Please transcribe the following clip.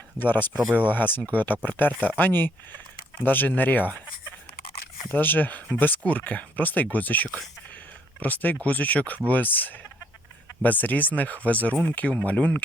Зараз спробую легесенько його так протерти. А ні, навіть не ріа. Даже без курки. Простий гудзичок. Простий гудзичок без різних візерунків, малюнків.